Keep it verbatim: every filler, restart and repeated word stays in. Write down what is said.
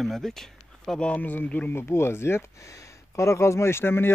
Kabağımızın durumu bu vaziyet. Kara kazma işlemini